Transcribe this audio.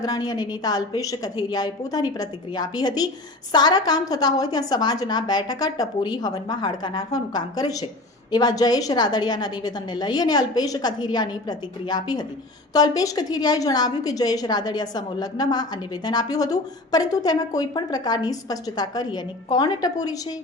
અગ્રણી અને નેતા અલ્પેશ કથિરિયાએ પોતાની પ્રતિક્રિયા આપી હતી. સારા કામ થતા હોય ત્યાં સમાજના 2% ટપોરી હવનમાં હાડકા નાખવાનું કામ કરે છે, એવા જયેશ રાદડિયાના નિવેદનને લઈ અને અલ્પેશ કથિરિયાની પ્રતિક્રિયા આપી હતી. તો અલ્પેશ કથિરિયાએ જણાવ્યું કે જયેશ રાદડિયા સમૂહ લગ્નમાં આ નિવેદન આપ્યું હતું, પરંતુ તેમાં કોઈ પણ પ્રકારની સ્પષ્ટતા કરી અને કોણ ટપોરી છે.